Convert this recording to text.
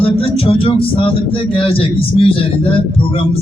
Sağlıklı Çocuk, Sağlıklı Gelecek ismi üzerinde programımız.